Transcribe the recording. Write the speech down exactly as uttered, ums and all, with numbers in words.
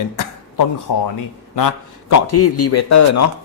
ต้นคอนี่นะเกาะที่ levator เนาะ